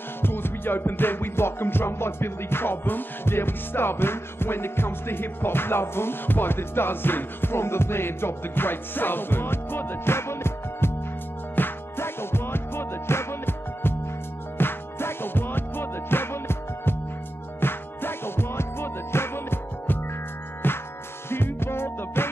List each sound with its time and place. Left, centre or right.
0.2 s music: left